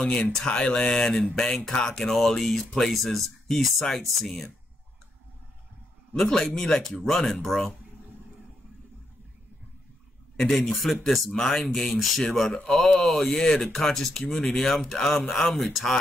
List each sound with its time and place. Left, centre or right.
0.5 s a sound: centre
1.0 s speech: centre
6.1 s speech: centre
10.3 s speech: centre